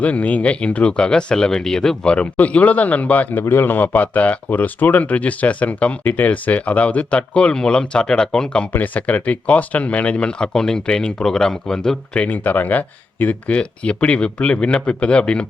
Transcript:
நீங்கள் இன்டர்வியூக்காக செல்ல வேண்டியது வரும். ஸோ இவ்வளோதான் நண்பா, இந்த வீடியோவில் நம்ம பார்த்த ஒரு student registration come details, அதாவது தட்கோல் மூலம் chartered account, company secretary, cost and management accounting training ப்ரோக்ராமுக்கு வந்து ட்ரைனிங் தராங்க. இதுக்கு எப்படி விண்ணப்பிப்பது அப்படின்னு.